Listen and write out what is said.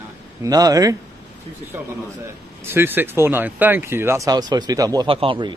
No. 2649. 2649. Thank you. That's how it's supposed to be done. What if I can't read?